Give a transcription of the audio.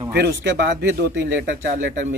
फिर उसके बाद भी 2-3 लीटर 4 लीटर।